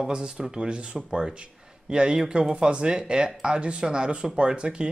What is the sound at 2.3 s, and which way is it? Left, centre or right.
Speech, right.